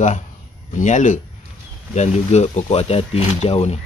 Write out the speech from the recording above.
Menyala. Dan juga pokok hati-hati hijau ni.